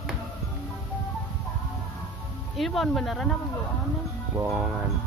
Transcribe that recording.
Ini pohon beneran apa bohongan? Bohongan.